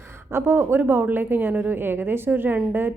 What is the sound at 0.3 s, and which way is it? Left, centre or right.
Speech, right.